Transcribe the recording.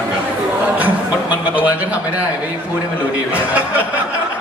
มัน บางวันก็ทำไม่ได้ไม่พูดให้มันดูดีไปนะ